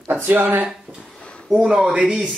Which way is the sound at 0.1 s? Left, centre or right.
Right.